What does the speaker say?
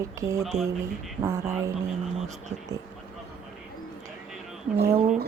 ದೇವಿ ನಾರಾಯಣಿ ನಮೋಸ್ತುತೆ. ನೀವು.